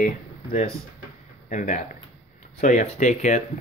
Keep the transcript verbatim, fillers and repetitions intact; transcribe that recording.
This and that. So you have to take it.